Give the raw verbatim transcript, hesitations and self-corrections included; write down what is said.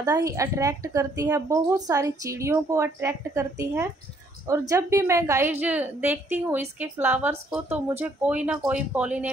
ही attract करती है, बहुत सारी चिड़ियों को अट्रैक्ट करती है। और जब भी मैं गाइज देखती हूँ इसके फ्लावर्स को तो मुझे कोई ना कोई पॉलिनेट।